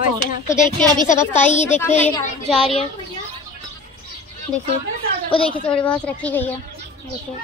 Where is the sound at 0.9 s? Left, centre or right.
Left.